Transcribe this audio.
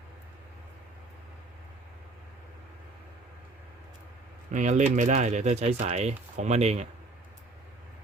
ไม่งั้นเล่นไม่ได้เลยถ้าใช้สายของมันเองอะ